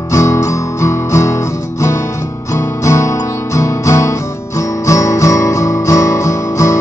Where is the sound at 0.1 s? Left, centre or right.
Left.